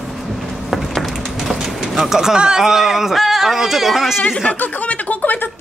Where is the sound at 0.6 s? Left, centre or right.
Centre.